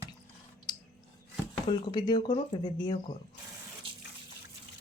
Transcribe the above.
ফুলকপি দিয়েও করবো, পেঁপে দিয়েও করবো।